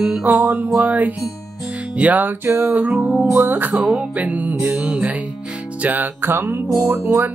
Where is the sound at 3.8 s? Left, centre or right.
Right.